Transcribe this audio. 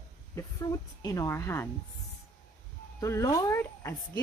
The fruit in our hands. The Lord has given.